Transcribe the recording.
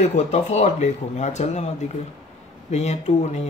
લખો, તફાવત લખો મેં. આ ચાલ ને મારો દીકરો, એટલે અહીંયા ટુ અને અહીંયા.